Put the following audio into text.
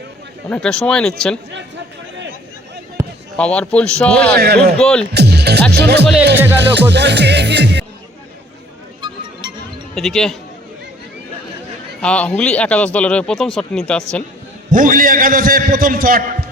অনেকটা সময় নিচ্ছেন। Powerful shot, good goal. 1-0 গোলে এগিয়ে গেল। এদিকে হুগলি একাদশ দলের হয়ে প্রথম শট নিতে আসছেন। হুগলি একাদশের প্রথম শট।